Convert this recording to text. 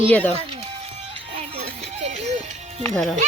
ইয়ে দাও, ধরো।